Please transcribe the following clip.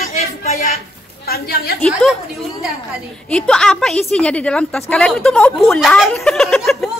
Supaya panjang ya. Itu diundang tadi. Itu apa isinya di dalam tas? Kalian itu mau pulang?